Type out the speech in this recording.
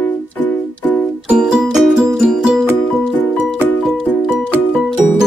(no speech)